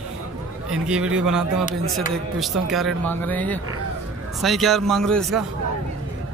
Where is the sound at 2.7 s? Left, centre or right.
Centre.